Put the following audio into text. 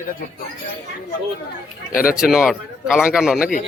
এটা হচ্ছে নর, কালাঙ্কার নর নাকি?